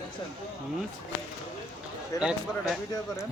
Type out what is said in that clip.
হুম। এক।